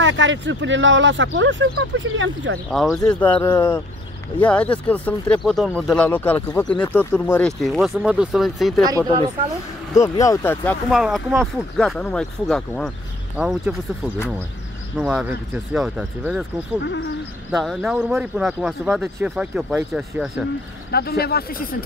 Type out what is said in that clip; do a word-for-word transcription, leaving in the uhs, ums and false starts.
Aia care țâpâle l-au las acolo și papucile în picioare. Auziți, dar... Ia, haideți că să-l întreb pe domnul de la local, că văd că ne tot urmărește. O să mă duc să-l să întreb pe domnul. Domn, ia uitați, acum, acum fug, gata, nu mai fug acum. Au început să fugă, nu mai. Nu mai avem cu ce să... Ia uitați, vedeți cum fug? Da, ne-au urmărit până acum să vadă ce fac eu pe aici și așa. Dar dumneavoastră și sunteți.